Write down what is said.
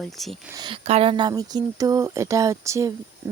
বলছি, কারণ আমি কিন্তু এটা হচ্ছে।